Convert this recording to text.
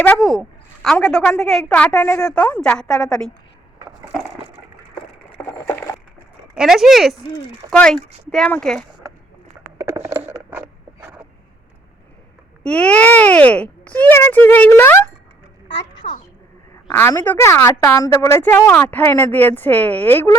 বাবু, আমাকে দোকান থেকে একটু আটা এনে দে তো, যা তাড়াতাড়ি। এনেছিস? কই দে আমাকে। এ কি এনেছিস এইগুলো? আমি তোকে আটা আনতে বলেছি, ও আটা এনে দিয়েছে। এইগুলো।